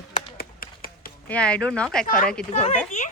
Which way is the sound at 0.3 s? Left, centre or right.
Left.